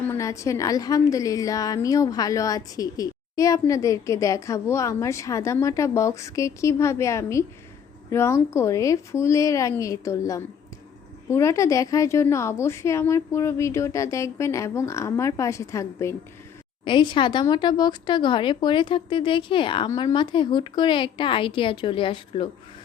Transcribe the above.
কেমন আছেন? আলহামদুলিল্লাহ, আমিও ভালো আছি। আপনাদেরকে দেখাবো আমার সাদামাটা বক্সকে কিভাবে আমি রং করে ফুলে রাঙিয়ে তুললাম। পুরাটা দেখার জন্য অবশ্যই আমার পুরো ভিডিওটা দেখবেন এবং আমার পাশে থাকবেন। এই সাদামাটা বক্সটা ঘরে পড়ে থাকতে দেখে আমার মাথায় হুট করে একটা আইডিয়া চলে আসলো।